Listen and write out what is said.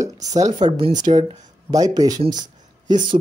Self-administered by patients is